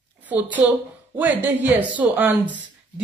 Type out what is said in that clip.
Photo wey dey here so and.